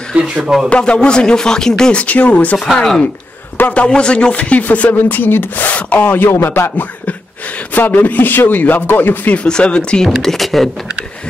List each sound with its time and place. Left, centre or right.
0.1 s a man's voice: centre
0.7 s a man's voice: left
2.0 s speech: left
2.7 s a man's voice: centre; by 6.2 s left
6.2 s music: left
7.7 s speech: left
9.3 s speech: centre
10.0 s speech: centre